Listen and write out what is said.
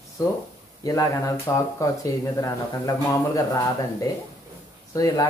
So ఇలాగ chalk చేయి మీద రాను, మామూలుగా రాదండి. సో ఇలా.